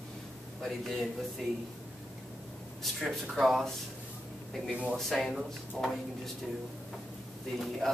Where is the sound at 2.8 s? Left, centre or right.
Centre.